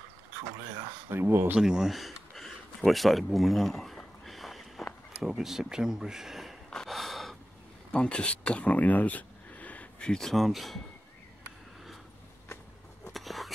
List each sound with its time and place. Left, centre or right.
1.1 s speech: right
1.6 s a sound: centre
5.4 s speech: centre
6.7 s gasp: centre
7.9 s speech: centre
13.1 s a sound: centre